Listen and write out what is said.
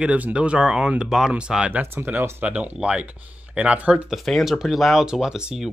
And those are on the bottom side. That's something else that I don't like. And I've heard that the fans are pretty loud, so we'll have to see.